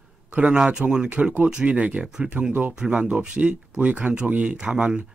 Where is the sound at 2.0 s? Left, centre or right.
Centre.